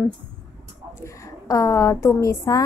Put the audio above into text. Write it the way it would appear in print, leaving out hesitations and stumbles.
tumisan.